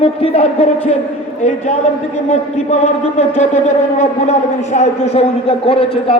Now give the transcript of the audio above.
মুক্তি দান করেছেন। এই জালেম থেকে মুক্তি পাওয়ার জন্য যত ধরনের রব্বুল আলামিন সাহায্য সহযোগিতা করেছে।